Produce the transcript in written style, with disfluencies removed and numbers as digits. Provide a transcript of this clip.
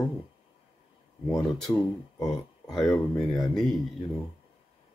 One or two, or however many I need, you know.